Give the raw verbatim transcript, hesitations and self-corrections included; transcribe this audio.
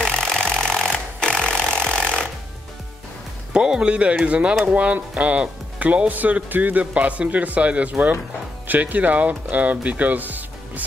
Probably there is another one uh, closer to the passenger side as well. Check it out, uh, because